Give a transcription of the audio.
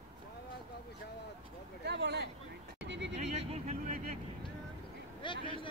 शाबाश बाबू शाबाश, बहुत बढ़िया। क्या बोले? एक एक बॉल खेलूं, एक एक।